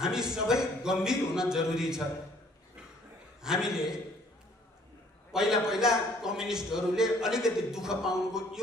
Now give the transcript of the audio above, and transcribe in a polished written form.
हामी सबै गम्भीर हुन जरुरी छ। हामीले पहिला पहिला कम्युनिस्टहरूले अलिकति दुःख पाउनुभयो।